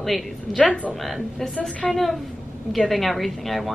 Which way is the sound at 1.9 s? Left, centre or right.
Centre.